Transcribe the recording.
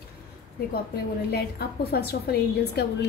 देखो आपने बोला लेट, आपको first of all angels क्या बोला?